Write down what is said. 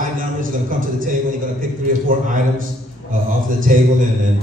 Numbers are going to come to the table. You're going to pick 3 or 4 items off the table and